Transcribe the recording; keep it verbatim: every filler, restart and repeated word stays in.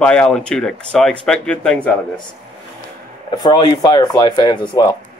By Alan Tudyk, so I expect good things out of this. For all you Firefly fans as well.